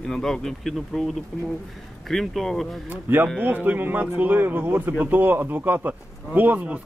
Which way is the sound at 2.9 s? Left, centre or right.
Right.